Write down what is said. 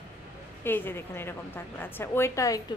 এই যে দেখেন এরকম থাকবে। আচ্ছা, ওইটা একটু।